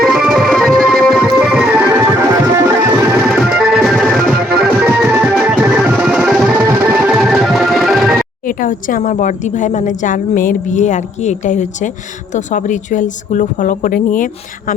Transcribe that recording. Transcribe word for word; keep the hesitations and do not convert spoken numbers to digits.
এটা হচ্ছে আমার বড়দি ভাই, মানে যার মেয়ের বিয়ে আর কি, এটাই হচ্ছে। তো সব রিচুয়ালসগুলো ফলো করে নিয়ে।